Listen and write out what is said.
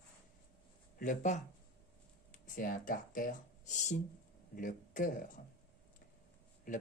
Le bas, c'est un caractère xin, le cœur. Le